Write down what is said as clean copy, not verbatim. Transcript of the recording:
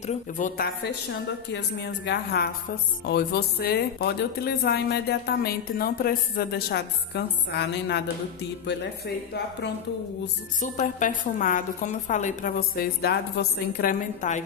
Eu vou estar fechando aqui as minhas garrafas. Ó, e você pode utilizar imediatamente, não precisa deixar descansar nem nada do tipo. Ele é feito a pronto uso, super perfumado, como eu falei pra vocês, dá de você incrementar e